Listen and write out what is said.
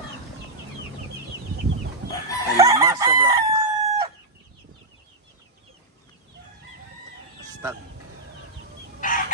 El Maso Black. Stag.